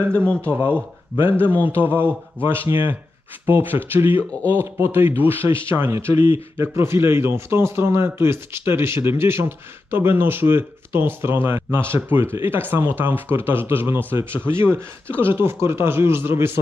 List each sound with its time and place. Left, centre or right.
0.2 s speech: centre
0.5 s speech: right
4.3 s speech: left
4.6 s a man's voice: right